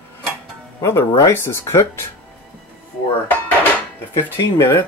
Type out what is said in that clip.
Well, the rice is cooked for the 15 minutes.